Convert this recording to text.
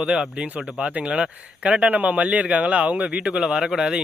அப்படின்னு சொல்லிட்டு பார்த்தீங்கன்னா கரெக்டாக நம்ம மல்லி இருக்காங்களா, அவங்க வீட்டுக்குள்ளே வரக்கூடாது.